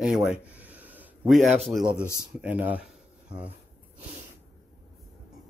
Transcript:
Anyway, we absolutely love this, and